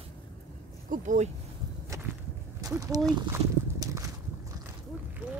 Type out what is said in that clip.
Good boy. Good boy. Good boy.